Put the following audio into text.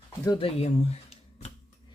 Додаємо.